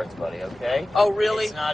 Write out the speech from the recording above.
Buddy, okay? Oh, really? It's not.